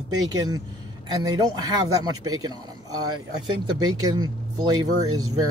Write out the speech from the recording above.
Bacon, and they don't have that much bacon on them. I think the bacon flavor is very